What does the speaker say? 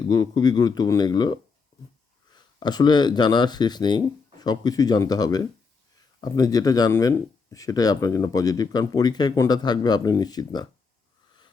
খুবই গুরুত্বপূর্ণ এগুলো। আসলে জানার শেষ নেই, সব কিছুই জানতে হবে। আপনি যেটা জানবেন সেটাই আপনার জন্য পজিটিভ, কারণ পরীক্ষায় কোনটা থাকবে আপনি নিশ্চিত না।